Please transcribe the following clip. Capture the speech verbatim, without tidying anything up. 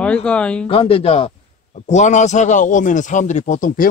아이가. 그런데 이제 구안와사가 오면은 사람들이 보통.